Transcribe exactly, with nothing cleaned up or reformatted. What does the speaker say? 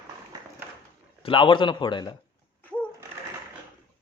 तुला आवडतो ना फोडायला?